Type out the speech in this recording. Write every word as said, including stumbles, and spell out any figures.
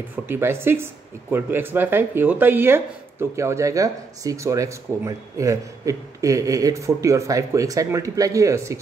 Forty by six equal to x by five, ये होता ही है। तो क्या हो जाएगा, सिक्स और एक्स को एट फोर्टी और फाइव को एक साइड मल्टीप्लाई किए और सिक्स।